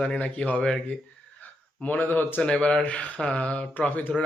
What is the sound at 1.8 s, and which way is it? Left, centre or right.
Speech, left.